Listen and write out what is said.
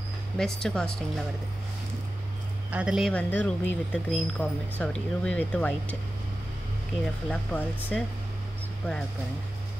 Best காஸ்டிங்கில் வருது. அதிலே வந்து ruby with green combi, sorry, ruby with white. கீழே ஃபுல்லாக பேர்ல்ஸு சூப்பராக இருக்கு பாருங்க.